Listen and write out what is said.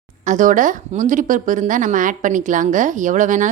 அதோட முந்திரி பருப்பு இருந்தால் நம்ம ஆட் பண்ணிக்கலாங்க. எவ்வளோ வேணாலும்.